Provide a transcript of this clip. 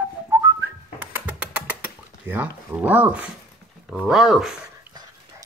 Yeah, rarf, rarf.